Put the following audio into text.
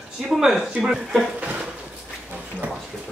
씹으면 씹을. 아, 존나 맛있겠다.